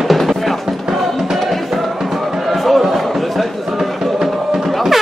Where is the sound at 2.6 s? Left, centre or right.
Centre.